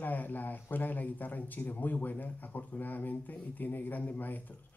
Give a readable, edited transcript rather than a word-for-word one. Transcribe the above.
La escuela de la guitarra en Chile es muy buena, afortunadamente, y tiene grandes maestros.